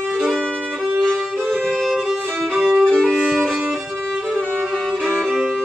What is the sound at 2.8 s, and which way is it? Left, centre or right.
Violin, centre.